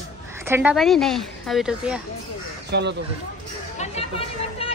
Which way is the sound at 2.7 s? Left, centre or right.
Right.